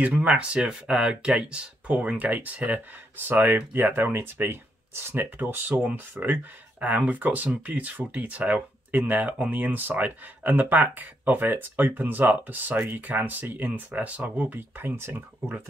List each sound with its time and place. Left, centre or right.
0.0 s speech: right